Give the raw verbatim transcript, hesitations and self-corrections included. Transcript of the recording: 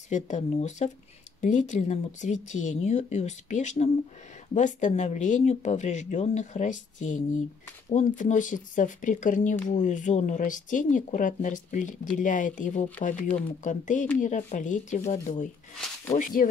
Цветоносов, длительному цветению и успешному восстановлению поврежденных растений. Он вносится в прикорневую зону растений, аккуратно распределяет его по объему контейнера, полейте водой. В общем,